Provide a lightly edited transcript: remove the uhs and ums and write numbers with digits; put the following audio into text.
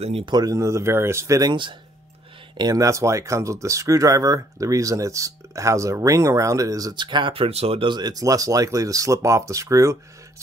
Then you put it into the various fittings, and that's why it comes with the screwdriver. The reason it has a ring around it is it's captured, so it's less likely to slip off the screw.